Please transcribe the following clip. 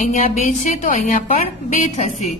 અહીંયા 2 છે તો અહીંયા પણ 2 થશે.